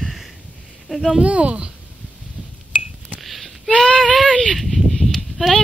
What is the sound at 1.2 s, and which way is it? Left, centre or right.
Speech, right.